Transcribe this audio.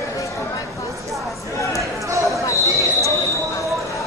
They combine classes.